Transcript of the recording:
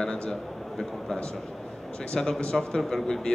Manage the compressor. So inside of the software there will be